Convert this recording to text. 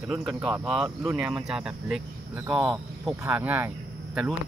จากรุ่นก่อนๆเพราะรุ่นนี้มันจะแบบเล็กแล้วก็พกพาง่าย แต่รุ่น